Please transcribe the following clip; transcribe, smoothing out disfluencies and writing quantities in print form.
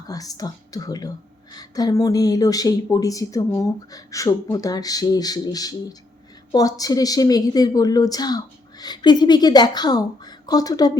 আকাশ স্তব্ধ হলো। তার মনে এলো সেই পরিচিত মুখ, সভ্যতার শেষ ঋষির। পথ ছেড়ে সে মেঘেদের বলল, যাও, পৃথিবীকে দেখাও কতটা।